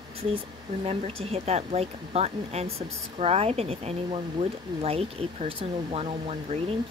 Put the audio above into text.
Please remember to hit that like button and subscribe. And if anyone would like a personal one-on-one reading,